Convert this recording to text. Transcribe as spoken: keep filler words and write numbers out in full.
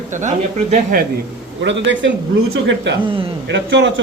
আমি আপনার দেখায় দিই। ওটা তো দেখছেন ব্লু চোখেরটা, এটা চড়া।